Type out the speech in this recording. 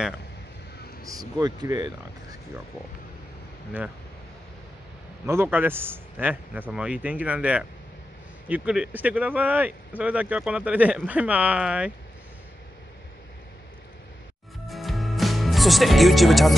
すごい綺麗な景色がこうね、のどかですね。皆様いい天気なんでゆっくりしてください。それでは今日はこの辺りでバイバイ。そして YouTube チャンネ